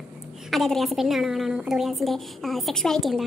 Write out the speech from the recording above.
അതായത് റിയാസ് പെണ്ണാണോ ആണാണോ, അതോ റിയാസിന്റെ സെക്ഷുവാലിറ്റി എന്താണ്.